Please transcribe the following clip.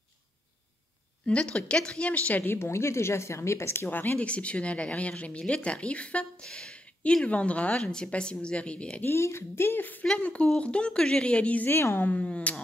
Notre quatrième chalet, bon, il est déjà fermé parce qu'il n'y aura rien d'exceptionnel à l'arrière, j'ai mis les tarifs. Il vendra, je ne sais pas si vous arrivez à lire, des flammes courtes, donc que j'ai réalisé en